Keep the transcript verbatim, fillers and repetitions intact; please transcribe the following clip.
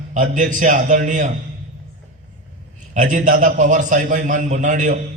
अध्यक्ष आदरणीय अजितदादा पवार साहेबाई मान बनाड्यो.